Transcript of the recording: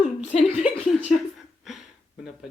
Seni bekleyeceğiz. Bu ne?